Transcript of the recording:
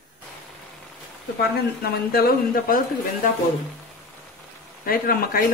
இப்போ பாருங்க, நம்ம இந்த அளவு இந்த பதத்துக்கு வெந்தா போதும். ரைட்டு, நம்ம கையில்.